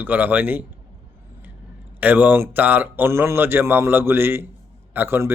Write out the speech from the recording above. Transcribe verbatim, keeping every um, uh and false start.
করা হয়নি এবং তার অন্যান্য যে মামলাগুলি এখন।